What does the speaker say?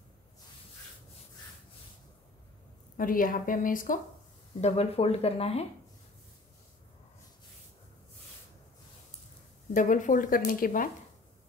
और यहाँ पे हमें इसको डबल फोल्ड करना है। डबल फोल्ड करने के बाद।